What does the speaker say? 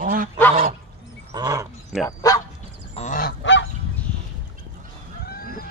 Yeah.